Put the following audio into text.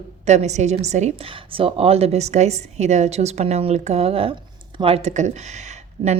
மெசேஜும் சரி. So all the best guys. இதை choose பண்ணவங்களுக்காக வாழ்த்துக்கள். நன்றி.